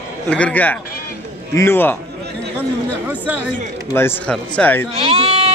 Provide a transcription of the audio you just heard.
القرقاع النوا. سعيد. الله يسخر. سعيد.